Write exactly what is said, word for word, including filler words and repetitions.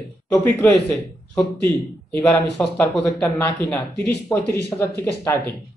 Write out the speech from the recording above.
Topic রয়েছে। সত্যি এবার আমি সস্তার প্রজেক্টর না কিনা তিরিশ পঁয়ত্রিশ হাজার থেকে স্টার্টিং।